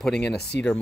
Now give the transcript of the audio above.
Putting in a cedar